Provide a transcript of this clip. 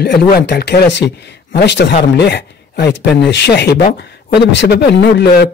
الألوان تاع الكراسي ما راهيش تظهر مليح، راهي تبان شاحبه، وهذا بسبب انه.